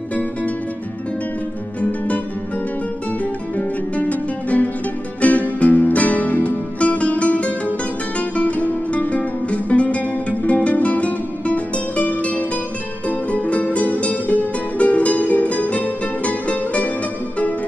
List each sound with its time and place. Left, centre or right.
0.1 s music: left
1.8 s music: left